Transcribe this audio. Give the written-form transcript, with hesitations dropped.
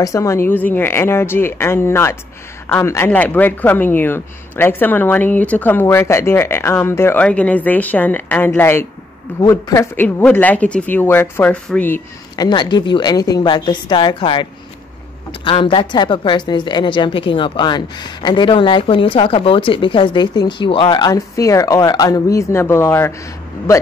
Someone using your energy and not and like breadcrumbing you, like someone wanting you to come work at their organization and like would like it if you work for free and not give you anything back. The Star card. That type of person is the energy I'm picking up on, and they don't like when you talk about it because they think you are unfair or unreasonable, but